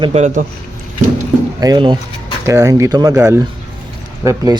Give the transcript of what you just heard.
Rin pala to. Ayun oh. Kaya hindi tumagal. Replace.